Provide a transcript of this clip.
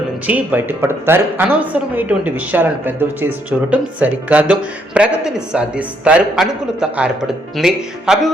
నుంచి బయటపడతారు. అనవసరమైనటువంటి విషయాలను పెద్దవి చేసి చూడటం సరికాదు. ప్రగతిని సాధిస్తారు. అనుకూలత ఏర్పడుతుంది.